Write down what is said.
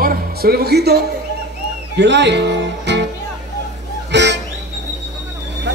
Solo poquito. You like.